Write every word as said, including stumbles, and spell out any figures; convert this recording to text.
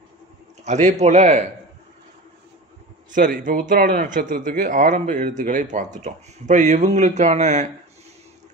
அதே போல் சரி, இப்போ உத்திராட நட்சத்திரத்துக்கு ஆரம்ப எழுத்துக்களை பார்த்துட்டோம். இப்போ இவங்களுக்கான